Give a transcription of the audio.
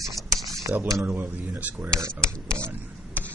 Double integral over the unit square of 1.